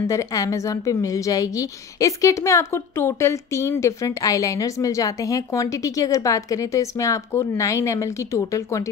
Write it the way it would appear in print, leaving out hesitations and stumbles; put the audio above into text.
अंदर अमेज़न पे मिल जाएगी। इस किट में आपको total 3 different eyeliners मिल जाते हैं। क्वांटिटी की अगर बात करें तो इसमें आपको 9 ml की टोटल क्वांटिटी।